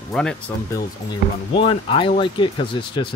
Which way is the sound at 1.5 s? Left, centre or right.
Centre.